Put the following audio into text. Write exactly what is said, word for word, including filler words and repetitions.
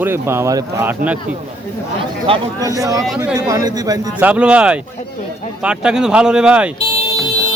ওরে বাবারে, পাট না কি? সাবলু ভাই, পাটটা কিন্তু ভালো রে ভাই।